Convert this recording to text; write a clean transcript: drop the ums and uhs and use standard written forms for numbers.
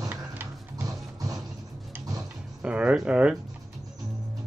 Alright, alright.